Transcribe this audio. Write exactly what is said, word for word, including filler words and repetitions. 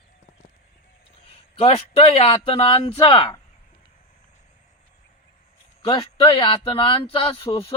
कष्ट यातनांचा कष्ट यातनांचा सोस.